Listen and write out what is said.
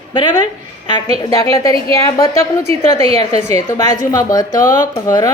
બરાબર? દાખલા તરીકે આ બતકનું ચિત્ર તૈયાર થશે તો બાજુમાં બતક, હરણ.